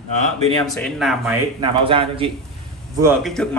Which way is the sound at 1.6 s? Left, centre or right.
Centre.